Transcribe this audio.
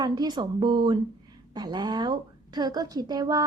ที่สมบูรณ์ แต่แล้วเธอก็คิดได้ว่า